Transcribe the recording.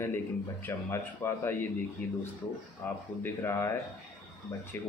लेकिन बच्चा मर चुका था। ये देखिए दोस्तों, आपको दिख रहा है बच्चे को।